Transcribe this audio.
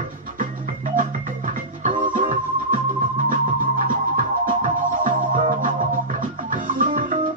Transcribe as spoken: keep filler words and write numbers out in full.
(no speech)